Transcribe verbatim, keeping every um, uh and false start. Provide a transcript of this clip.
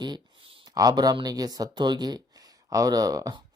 ಆಬ್ರಾಮ್ನಿಗೆ ಸತ್ತೋಗಿ ಅವರ.